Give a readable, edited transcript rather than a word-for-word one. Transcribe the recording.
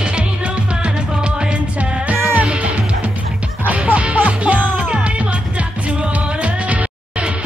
Ain't no finer boy in town. You're the guy what the doctor ordered.